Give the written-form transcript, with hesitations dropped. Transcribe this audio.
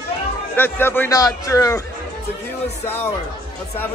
That's definitely not true. Tequila sour. Let's have